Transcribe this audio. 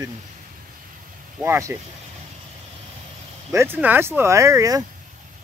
And wash it. But it's a nice little area.